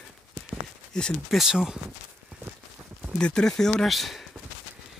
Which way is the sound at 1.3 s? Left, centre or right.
Centre.